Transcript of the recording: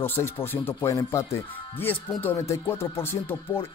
6% por el empate, 10.94% por